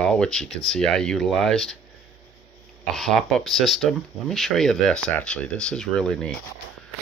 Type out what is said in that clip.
Which you can see I utilized. A hop-up system. Let me show you this, actually. This is really neat.